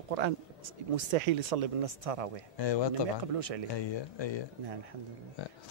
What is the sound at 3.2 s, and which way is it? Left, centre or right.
Speech, right.